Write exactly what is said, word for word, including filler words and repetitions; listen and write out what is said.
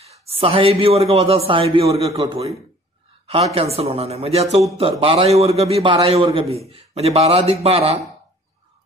सहा A B वर्ग वजा सहा ए बी वर्ग कट होईल, हा कॅन्सल होणार नाही. म्हणजे याचं उत्तर बारा ए वर्ग बी बारा ए वर्ग बी म्हणजे बारा अधिक बारा.